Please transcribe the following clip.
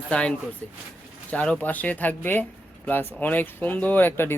Design করছে, চারোপাশে থাকবে, plus অনেক সুন্দর একটা।